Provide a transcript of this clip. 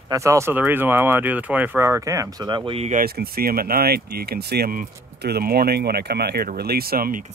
That's also the reason why I want to do the 24-hour cam, so that way you guys can see them at night. You can see them through the morning when I come out here to release them. You can